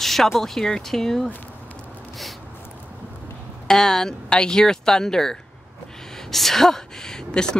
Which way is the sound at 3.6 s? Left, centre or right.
Centre.